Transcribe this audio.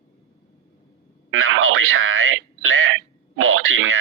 นำเอาไปใช้และบอกทีมงาน